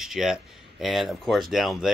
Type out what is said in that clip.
Yet. And of course down there.